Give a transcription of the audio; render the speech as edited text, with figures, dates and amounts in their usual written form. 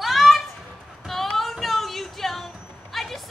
What? Oh, no, you don't. I just